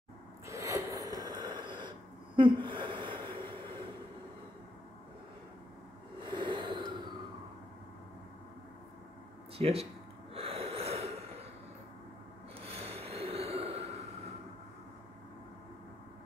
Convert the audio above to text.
Yes.